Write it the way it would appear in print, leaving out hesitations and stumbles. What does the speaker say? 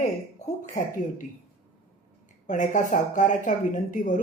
खूप ख्याती होती. पण एका सावकाराच्या विनंतीवरून.